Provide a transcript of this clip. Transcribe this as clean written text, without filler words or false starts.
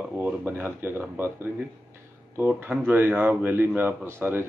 और बनिहाल की अगर हम बात करेंगे तो ठंड जो है यहाँ वैली में आप सारे